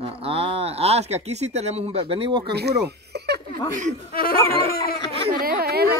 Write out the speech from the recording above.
Es que aquí sí tenemos un... Vení vos, canguro.